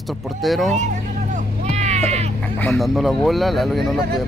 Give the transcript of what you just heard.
Nuestro portero mandando la bola, Lalo ya no la podía.